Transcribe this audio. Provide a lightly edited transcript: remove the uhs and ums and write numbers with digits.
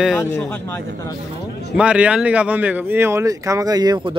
Шохаш майдатар аз. Ман реальный гапа мегӯям. Ин ҳоли камака ем худ.